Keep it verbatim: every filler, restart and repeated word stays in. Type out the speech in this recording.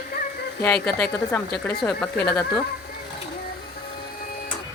हे ऐकत ऐकतच आमच्याकडे स्वयंपाक केला जातो.